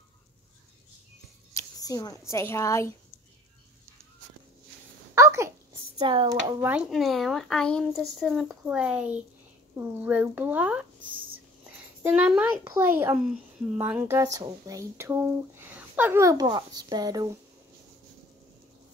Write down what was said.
So you want to say hi? Okay, so right now I am just gonna play Roblox. Then I might play Among Us later, but Roblox better.